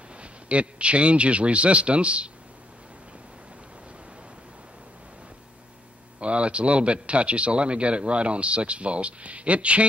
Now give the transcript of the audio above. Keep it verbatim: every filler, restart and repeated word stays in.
It changes resistance. Well, it's a little bit touchy, so let me get it right on six volts. It changes.